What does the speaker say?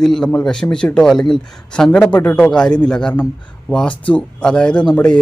നമ്മൾ വിഷമിച്ചിട്ടോ അല്ലെങ്കിൽ സങ്കടപ്പെട്ടിട്ടോ കാര്യമില്ല. കാരണം വാസ്തു, അതായത് നമ്മുടെ